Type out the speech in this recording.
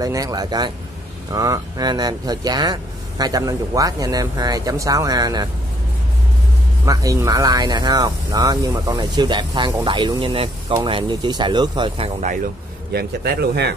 Lấy nét lại cái. Đó anh em, hơi chá 250W nha anh em, 2.6A nè, Made in Mã Lai nè, thấy không? Đó, nhưng mà con này siêu đẹp, than còn đầy luôn nha anh em. Con này như chỉ xài lướt thôi, than còn đầy luôn. Giờ em sẽ test luôn ha.